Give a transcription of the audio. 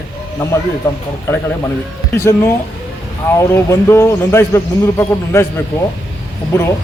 ನಮ್ಮಲ್ಲಿ ತಮ್ಮ ಕಳೆ ಕಳೆ ಮನವಿ. ಪಿಟಿಷನ್ನು ಅವರು ಬಂದು ನೋಂದಾಯಿಸ್ಬೇಕು, 300 ರೂಪಾಯಿ ಕೊಟ್ಟು ನೋಂದಾಯಿಸಬೇಕು ಒಬ್ಬರು.